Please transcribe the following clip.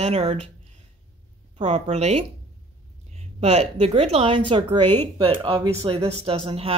Centered properly. But the grid lines are great, but obviously this doesn't have.